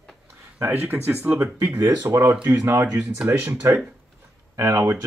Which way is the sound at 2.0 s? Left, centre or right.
Right.